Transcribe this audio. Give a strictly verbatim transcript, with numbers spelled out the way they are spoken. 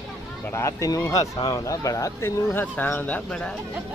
بڑا تینوں ہاسا آؤندا، بڑا تینوں ہاسا آؤندا، بڑا۔